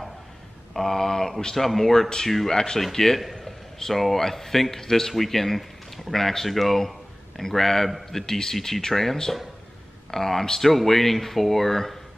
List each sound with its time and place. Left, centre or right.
0.7 s a man's voice: centre